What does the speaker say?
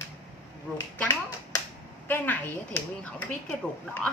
Ruột trắng. Cái này thì Nguyên không biết cái ruột đỏ.